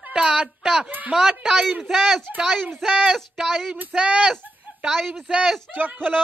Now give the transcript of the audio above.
8টা, 8টা। মা টাইম শেষ, টাইম শেষ, টাইম শেষ, টাইম শেষ। চোখ খোলো।